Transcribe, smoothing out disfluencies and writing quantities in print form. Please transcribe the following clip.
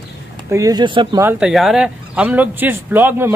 तो ये जो सब माल तैयार है, हम लोग जिस ब्लॉक में।